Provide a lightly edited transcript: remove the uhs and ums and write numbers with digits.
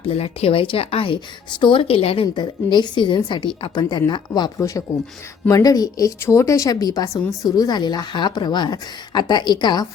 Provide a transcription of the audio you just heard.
आपल्याला ठेवायच्या आहे. स्टोअर केल्यानंतर नेक्स्ट सीझनसाठी आपण त्यांना वापरू शकू. मंडळी, एक छोट्याशा बीपासून सुरू झालेला हा प्रवास आता एका